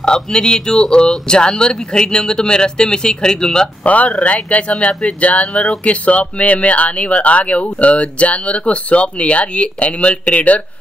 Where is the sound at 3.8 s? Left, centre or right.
Left.